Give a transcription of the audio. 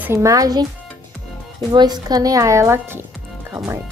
Essa imagem e vou escanear ela aqui. Calma aí.